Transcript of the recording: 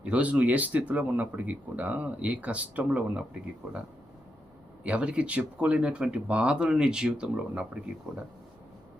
ఈరోజు నువ్వు ఏ స్థితిలో ఉన్నప్పటికీ కూడా, ఏ కష్టంలో ఉన్నప్పటికీ కూడా, ఎవరికి చెప్పుకోలేనటువంటి బాధలు నీ జీవితంలో ఉన్నప్పటికీ కూడా.